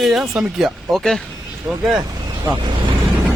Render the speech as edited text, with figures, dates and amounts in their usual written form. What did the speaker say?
ചെയ്യാൻ ശ്രമിക്കുക. Okay. Okay. ആ.